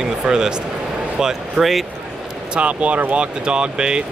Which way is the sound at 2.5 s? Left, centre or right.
Right.